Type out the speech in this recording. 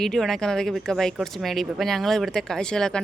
Video ഓണാക്കുന്നതൊക്കെ bike കുറച്ച് മേളിൽ പോയി. അപ്പോൾ ഞങ്ങൾ ഇവിടുത്തെ കാഴ്ചകളൊക്കെ.